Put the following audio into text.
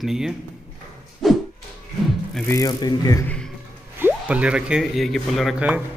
नहीं है। अभी यहाँ पे इनके पल्ले रखे, एक ही पल्ला रखा है।